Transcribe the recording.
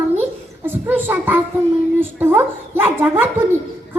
आम्ही अस्पृश्यता नष्ट हो या जगातून.